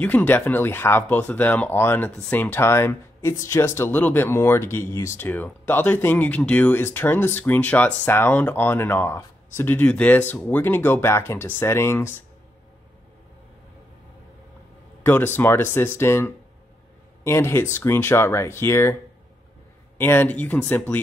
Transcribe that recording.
You can definitely have both of them on at the same time. It's just a little bit more to get used to. The other thing you can do is turn the screenshot sound on and off. So to do this, we're gonna go back into settings, go to Smart Assistant, and hit screenshot right here. And you can simply